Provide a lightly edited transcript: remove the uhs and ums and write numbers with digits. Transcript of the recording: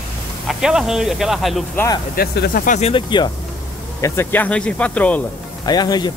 Aquela Hilux lá é dessa fazenda aqui, ó. Essa aqui é a Ranger Patrola. Aí a Ranger